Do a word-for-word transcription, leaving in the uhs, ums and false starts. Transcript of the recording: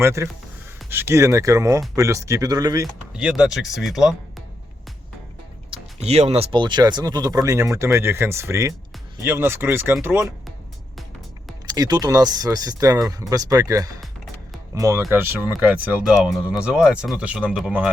Метрів. Шкіряне кермо, пелюстки підрульові, є датчик світла. Є в нас, виходить, ну, тут управління мультимедіа hands-free. Є в нас круїз-контроль. І тут у нас системи безпеки, умовно кажучи, вимикається L D A, воно тут називається. Ну, те, що нам допомагає.